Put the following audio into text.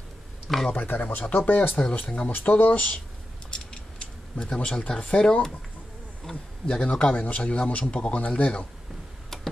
No lo apretaremos a tope hasta que los tengamos todos. Metemos el tercero. Ya que no cabe, nos ayudamos un poco con el dedo.